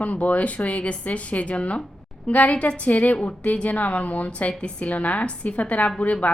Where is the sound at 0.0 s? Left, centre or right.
Left.